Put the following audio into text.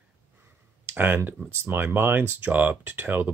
And it's my mind's job to tell the